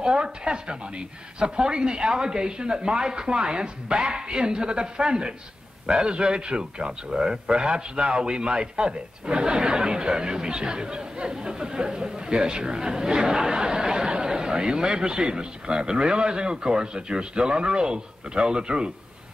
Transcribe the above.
Or testimony supporting the allegation that my clients backed into the defendants. That is very true, Counselor. Perhaps now we might have it. In the meantime, you be seated. Yes, Your Honor. Now, you may proceed, Mr. Clampett, realizing, of course, that you're still under oath to tell the truth.